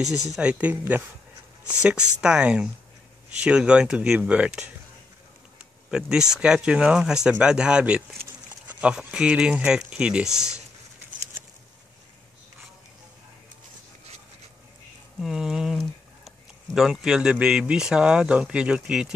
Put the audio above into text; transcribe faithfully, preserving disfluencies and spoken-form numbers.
This is, I think, the sixth time she's going to give birth. But this cat, you know, has a bad habit of killing her kiddies. Mm. Don't kill the babies, huh? Don't kill your kitty.